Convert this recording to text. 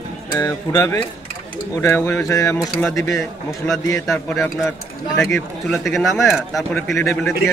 ফুটাবে, ওটা মশলা দিবে, মশলা দিয়ে তারপরে আপনার এটাকে চুলা থেকে নামায় তারপরে প্লেটে প্লেটে দিয়ে।